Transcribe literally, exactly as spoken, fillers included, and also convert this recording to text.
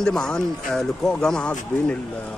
عن لقاء جمعك بين.